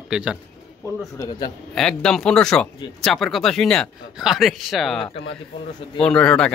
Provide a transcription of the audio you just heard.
যান। 1500 টাকা যান। একদম 1500। চাপের কথা শুই না। আরে একটা মাদি 1500। 1500 টাকা।